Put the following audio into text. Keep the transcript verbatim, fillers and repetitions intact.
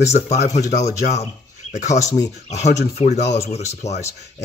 This is a five hundred dollar job that cost me a hundred forty dollars worth of supplies.